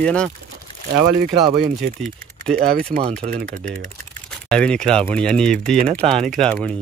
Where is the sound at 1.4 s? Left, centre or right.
Centre.